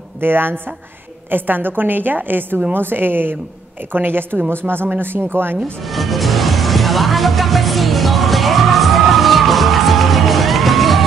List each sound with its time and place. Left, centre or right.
0.2 s a woman's voice: right
4.6 s speech: right
5.0 s a woman's voice: right
5.9 s music: centre